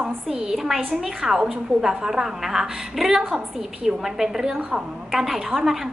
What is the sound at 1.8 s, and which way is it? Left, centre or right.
A woman's voice, centre.